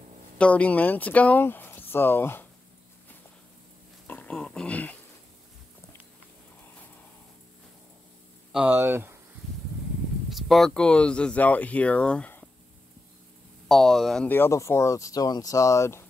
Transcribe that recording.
30 minutes ago, so. Sparkles is out here. And the other four are still inside.